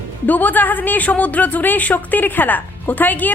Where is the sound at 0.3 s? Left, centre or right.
Left.